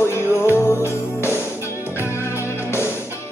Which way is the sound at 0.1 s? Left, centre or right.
Left.